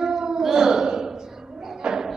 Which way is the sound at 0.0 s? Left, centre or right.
Centre.